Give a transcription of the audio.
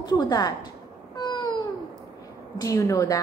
Through that. Do you know that?